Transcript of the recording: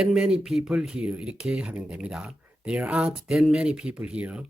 Many people here 이렇게 하면 됩니다. There aren't that many people here.